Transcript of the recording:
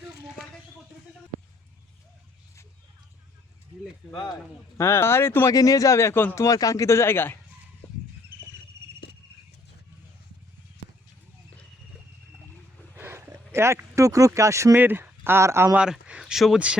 হ্যাঁ, আরে তোমাকে নিয়ে যাবে এখন তোমার কাঙ্ক্ষিত জায়গায়। এক টুকরো কাশ্মীর আর আমার সবুজ।